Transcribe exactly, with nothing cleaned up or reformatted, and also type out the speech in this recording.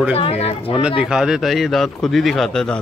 नहीं है, वरना दिखा देता है, ये दांत खुद ही दिखाता है दांत।